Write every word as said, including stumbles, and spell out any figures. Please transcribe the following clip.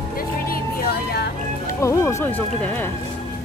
That's really beer, yeah. Oh, so it's over there.